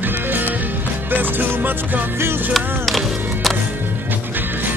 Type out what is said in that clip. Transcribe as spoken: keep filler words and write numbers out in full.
There's too much confusion.